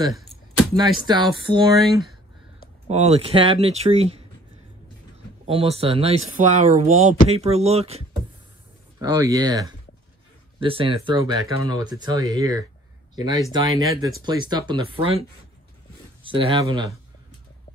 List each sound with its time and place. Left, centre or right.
0.7 s speech: centre
2.9 s speech: right
5.5 s speech: right
9.0 s speech: centre
16.3 s speech: centre